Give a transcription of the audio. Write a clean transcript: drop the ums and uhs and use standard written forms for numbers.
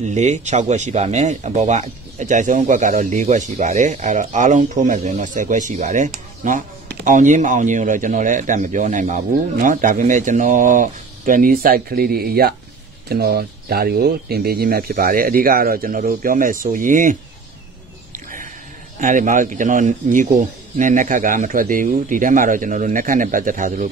4 6ကွက်ရှိပါမယ်။အပေါ်ကအကြိုက်ဆုံးကွက်ကတော့4ကွက်ရှိပါတယ်။အဲ့တော့အားလုံးထိုးမယ်ဆိုရင်တော့10ကွက်ရှိပါတယ်နော်။အောင်ချင်းမအောင်ချင်းကိုတော့ကျွန်တော်လည်းအတက်မပြောနိုင်ပါဘူးနော်။ဒါပေမဲ့ကျွန်တော်20 site ကလေးတွေအရကျွန်တော်ဒါတွေကိုတင်ပေးခြင်းပဲဖြစ်ပါတယ်။အဓိကကတော့ကျွန်တော်တို့ပြောမယ်ဆိုရင်အဲဒီမှာကျွန်တော်ညီကိုနဲ့နက်ခတ်ကမထွက်သေးဘူး။ဒီထဲမှာတော့ကျွန်တော်တို့နက်ခတ်နဲ့ပတ်သက်ထားသလို။